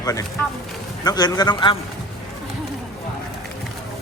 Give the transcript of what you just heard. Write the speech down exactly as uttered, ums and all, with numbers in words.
วันนี้ น้องเอิญกับน้องอ้ำ